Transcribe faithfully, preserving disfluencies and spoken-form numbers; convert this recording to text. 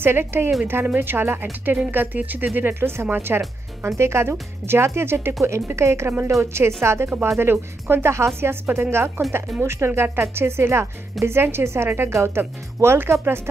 Select అయ్యే విధానమే చాలా ఎంటర్టైనింగ్ గా తీర్చిదిద్దినట్లు సమాచారం. అంతేకాదు, జాతీయ జట్టుకు ఎంపికయ్యే క్రమంలో వచ్చే సాధక బాధలు కొంత హాస్యాస్పదంగా, కొంత ఎమోషనల్ గా టచ్ చేసేలా డిజైన్ చేశారట గౌతమ్. వరల్డ్ కప్ ప్రస్తావన.